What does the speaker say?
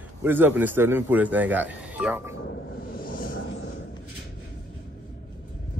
What is up in this stuff? Let me pull this thing out. Y'all.